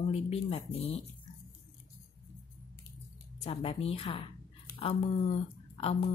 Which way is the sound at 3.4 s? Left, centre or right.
Left.